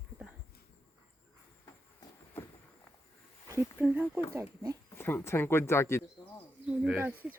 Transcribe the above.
깊은 산골짜기네. 산골짜기. 네. 오늘 날씨.